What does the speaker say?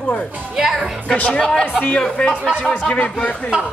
Yeah. Because she didn't want to see your face when she was giving birth to you.